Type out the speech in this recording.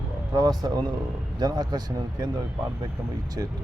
ಪ್ರವಾಸ, ಒಂದು ಜನ ಆಕರ್ಷಣೆ ಕೇಂದ್ರವಾಗಿ ಮಾಡಬೇಕೆಂಬ ಇಚ್ಛೆ ಇತ್ತು.